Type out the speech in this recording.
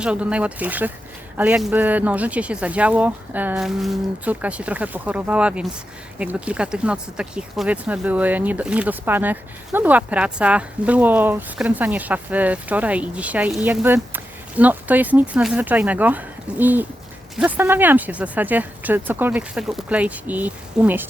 Do najłatwiejszych, ale jakby no, życie się zadziało, córka się trochę pochorowała, więc jakby kilka tych nocy takich, powiedzmy, były niedospanych. No była praca, było skręcanie szafy wczoraj i dzisiaj i jakby no to jest nic nadzwyczajnego i zastanawiałam się w zasadzie, czy cokolwiek z tego ukleić i umieścić.